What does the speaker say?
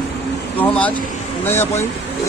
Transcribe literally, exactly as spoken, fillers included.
तो हम आज नया पॉइंट।